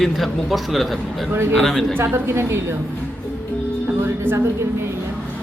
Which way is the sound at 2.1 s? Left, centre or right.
Right.